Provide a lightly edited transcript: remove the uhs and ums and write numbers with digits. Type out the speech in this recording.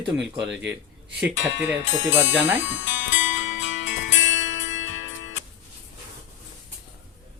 তিতুমীর কলেজের শিক্ষার্থীরা এর প্রতিবাদ জানায়।